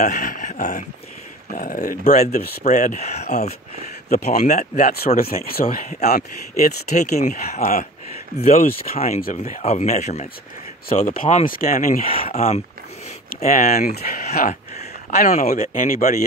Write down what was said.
breadth of spread of the palm, that sort of thing. So it's taking those kinds of measurements. So the palm scanning, and I don't know that anybody